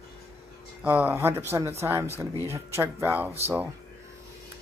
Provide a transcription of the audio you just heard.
100% of the time it's going to be a check valve. So.